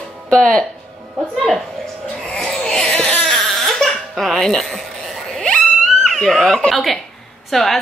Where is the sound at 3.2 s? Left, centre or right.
Centre.